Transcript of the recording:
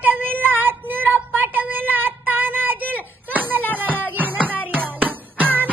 पाठविला निरोप पाठविला तानाजील, सोंग लागला लगीन कार्याला.